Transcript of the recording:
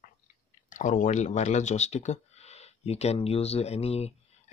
or wireless joystick. You can use any.